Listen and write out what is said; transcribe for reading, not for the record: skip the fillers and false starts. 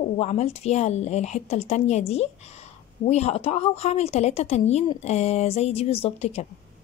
وعملت فيها الحتة التانية دي، وهقطعها وهعمل 3 تانيين زي دي بالظبط كده.